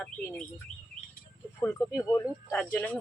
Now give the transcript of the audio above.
ছাপিয়ে নেব। তো ফুলকপি হলুদ, তার জন্য আমি।